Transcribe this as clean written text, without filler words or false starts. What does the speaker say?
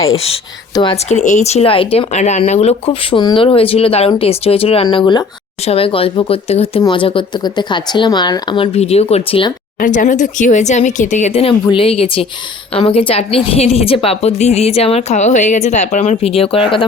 পায়েস। তো আজকের এই ছিল আইটেম। আর রান্নাগুলো খুব সুন্দর হয়েছিল, দারুণ টেস্টি হয়েছিল রান্নাগুলো। সবাই গল্প করতে করতে মজা করতে করতে খাচ্ছিলাম আর আমার ভিডিও করছিলাম। আর জানো তো কী হয়েছে, আমি খেতে খেতে না ভুলেই গেছি, আমাকে চাটনি দিয়ে দিয়েছে, পাঁপড় দিয়ে দিয়েছে, আমার খাওয়া হয়ে গেছে। তারপর আমার ভিডিও করার কথা।